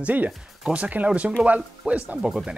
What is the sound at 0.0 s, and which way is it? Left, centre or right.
Speech, right.